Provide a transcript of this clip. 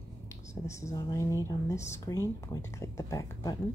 So this is all I need on this screen. I'm going to click the back button.